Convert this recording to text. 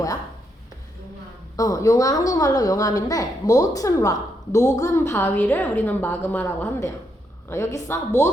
뭐야? 용암. 용암, 한국말로 용암인데 molten rock, 녹은 바위를 우리는 마그마라고 한대요. 여기 써.